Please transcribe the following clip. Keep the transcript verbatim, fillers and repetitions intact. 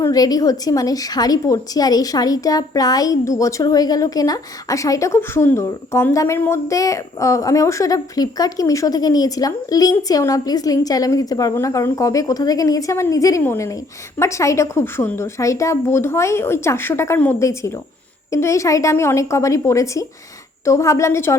Ready হচ্ছি, মানে শাড়ি পরছি। আর এই শাড়িটা প্রায় দু বছর হয়ে গেল কেনা, আর শাড়িটা খুব সুন্দর, কম দামের মধ্যে। আমি অবশ্য এটা ফ্লিপকার্ট কি মিশো থেকে নিয়েছিলাম, লিঙ্ক চেও না প্লিজ, লিঙ্ক চাইলে আমি দিতে পারবো না, কারণ কবে কোথা থেকে নিয়েছি আমার নিজেরই মনে নেই। বাট শাড়িটা খুব সুন্দর, শাড়িটা বোধ হয় ওই চারশো টাকার মধ্যেই ছিল, কিন্তু এই শাড়িটা আমি অনেক কবারই পরেছি। তো ভাবলাম যে চলো।